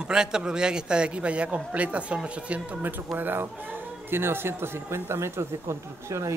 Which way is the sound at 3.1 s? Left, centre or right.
Right.